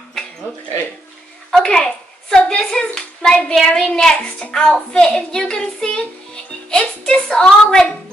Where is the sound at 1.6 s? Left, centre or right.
Centre.